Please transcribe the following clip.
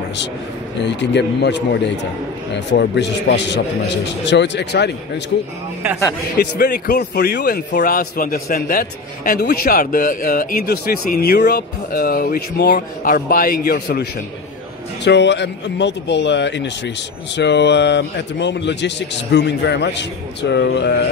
You can get much more data for business process optimization. So it's exciting and it's cool. It's very cool for you and for us to understand that. And which are the industries in Europe which more are buying your solution? So multiple industries. So at the moment, logistics is booming very much. So.